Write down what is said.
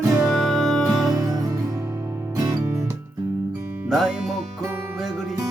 나이 먹고 왜 그리.